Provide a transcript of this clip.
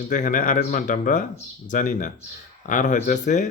কিন্তু এখানে আর এর মানটা আমরা জানি না। আর হইতেছে।